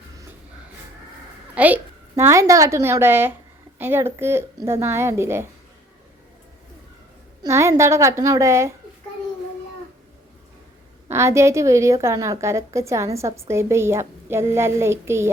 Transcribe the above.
ഏയ്, നായ എന്താ കാട്ടണേ അവിടെ? അതിന്റെ അടുക്ക് എന്താ നായ കണ്ടില്ലേ? നായ എന്താടാ കാട്ടണ അവിടെ? ആദ്യമായിട്ട് വീഡിയോ കാണുന്ന ആൾക്കാരൊക്കെ ചാനൽ സബ്സ്ക്രൈബ് ചെയ്യുക, എല്ലാവരും ലൈക്ക് ചെയ്യുക.